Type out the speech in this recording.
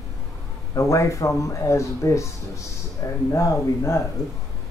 Away from asbestos. And now we know.